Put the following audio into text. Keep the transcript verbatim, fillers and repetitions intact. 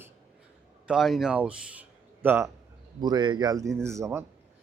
Tiny House da buraya geldiğiniz zaman.